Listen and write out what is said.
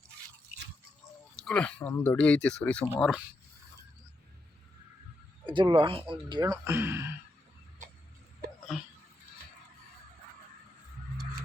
ಒಂದು ಅಡಿ ಐತಿ ಸರಿ ಸುಮಾರು. ಇದೆಲ್ಲ ಒಂದು ಗೇಣು.